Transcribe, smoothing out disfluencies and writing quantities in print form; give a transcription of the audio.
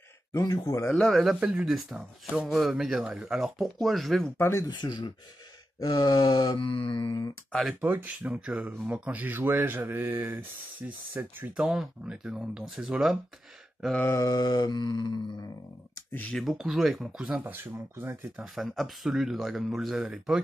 Donc du coup, voilà, l'appel du destin sur Mega Drive. Alors pourquoi je vais vous parler de ce jeu? À l'époque, donc moi quand j'y jouais, j'avais 6, 7, 8 ans, on était dans ces eaux-là. J'y ai beaucoup joué avec mon cousin parce que mon cousin était un fan absolu de Dragon Ball Z à l'époque.